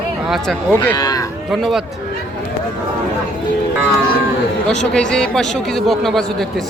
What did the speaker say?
আচ্ছা, ওকে, ধন্যবাদ। দর্শক, এই যে এই পাশেও কিছু বকনা বাছুর দেখতেছি।